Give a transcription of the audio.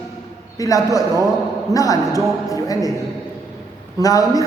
Pirlaqtuv aqyawf-anr narhaq naeq jawr aqyawf aernaeq-eu, Ngaq-euq mirkhanq